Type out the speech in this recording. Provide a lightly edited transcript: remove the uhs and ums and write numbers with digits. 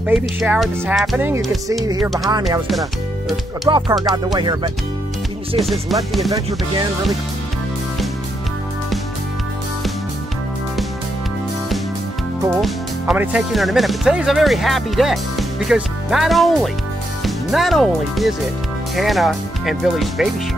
Baby shower that's happening. You can see here behind me, a golf cart got in the way here, but you can see it says, "Let the adventure begin." Really cool. I'm going to take you there in a minute, but today's a very happy day because not only is it Hannah and Billy's baby shower,